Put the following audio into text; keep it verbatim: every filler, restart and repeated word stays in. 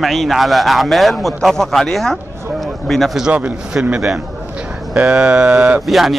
مجتمعين على أعمال متفق عليها بينفذوها في الميدان. آه يعني.